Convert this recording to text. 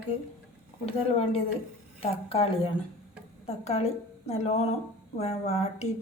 കൂടുതൽ വേണ്ടത് തക്കാളിയാണ്. തക്കാളി നല്ലോണം വാട്ടി.